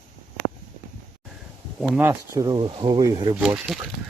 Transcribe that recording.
У нас черговий грибочок.